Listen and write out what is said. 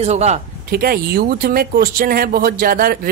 होगा, ठीक है। यूथ में क्वेश्चन है बहुत ज्यादा।